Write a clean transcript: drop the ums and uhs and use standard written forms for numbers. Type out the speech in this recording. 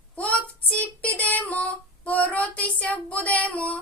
Хлопці, підемо, боротися будемо.